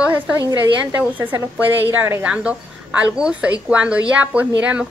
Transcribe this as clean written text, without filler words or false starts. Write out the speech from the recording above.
Todos estos ingredientes usted se los puede ir agregando al gusto, y cuando ya pues miremos.